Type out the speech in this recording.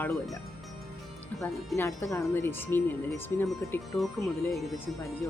ആളുമല്ല. അപ്പം അങ്ങനെ പിന്നെ അടുത്ത് കാണുന്നത് രശ്മിനെയാണ്. രശ്മി നമുക്ക് ടിക്ടോക്ക് മുതൽ ഏകദേശം പരിചയം.